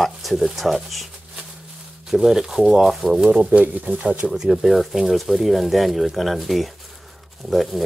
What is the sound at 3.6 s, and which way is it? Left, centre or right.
Speech, right.